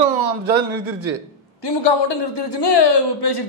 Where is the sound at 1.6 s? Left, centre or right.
Left.